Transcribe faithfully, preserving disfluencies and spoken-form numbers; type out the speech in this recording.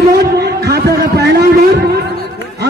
खाते का पहला ओवर।